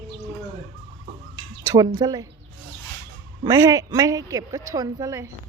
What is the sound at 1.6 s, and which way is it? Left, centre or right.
Speech, centre.